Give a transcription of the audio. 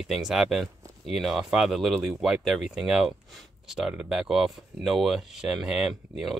Things happen. You know, our father literally wiped everything out, started to back off. Noah, Shem, Ham, you know,